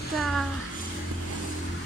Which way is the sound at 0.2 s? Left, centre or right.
Centre.